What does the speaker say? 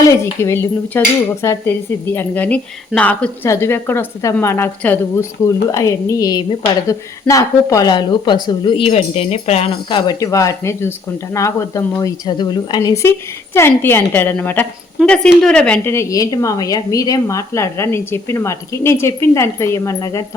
కాలేజీకి వెళ్ళి నువ్వు చదువు ఒకసారి తెలిసిద్ది అనగాని, నాకు చదువు ఎక్కడ వస్తుందమ్మా, నాకు చదువు స్కూళ్ళు అవన్నీ ఏమీ పడదు, నాకు పొలాలు పశువులు ఇవంటేనే ప్రాణం, కాబట్టి వాటినే చూసుకుంటా, నాకు వద్దమ్మో ఈ చదువులు అనేసి చంటి అంటాడనమాట. ఇంకా సింధూర వెంటనే, ఏంటి మామయ్య మీరేం మాట్లాడరా, నేను చెప్పిన మాటకి, నేను చెప్పిన దాంట్లో ఏమన్నా కానీ